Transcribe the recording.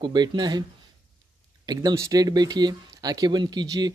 को बैठना है, एकदम स्ट्रेट बैठिए, आंखें बंद कीजिए।